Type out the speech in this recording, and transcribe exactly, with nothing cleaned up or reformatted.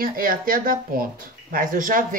É até dar ponto. Mas eu já venho.